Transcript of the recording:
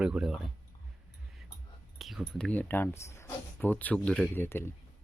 ঘুরে বেড়ায়। কী করবো দেখি, ডান্স বহুত সুখ দূরে গেছে তেল।